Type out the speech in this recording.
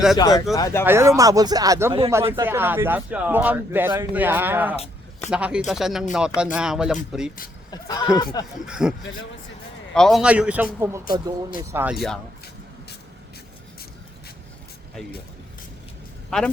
Shark, Adam, Ayan, umabol si Adam. Bumalik si Ayan, kumanta siya ng Adam. Baby Shark. Mukhang bet Saya niya. niya. Nakakita siya ng nota na walang brief. Dalawa sila eh. Oo nga, yung isang pumunta doon eh, sayang. Ayun. Parang